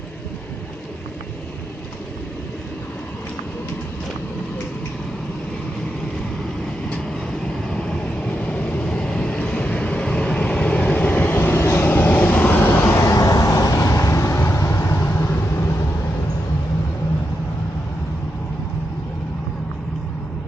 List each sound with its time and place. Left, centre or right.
6.9 s vehicle: centre
13.0 s vehicle: left